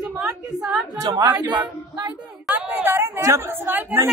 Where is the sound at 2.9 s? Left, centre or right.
Right.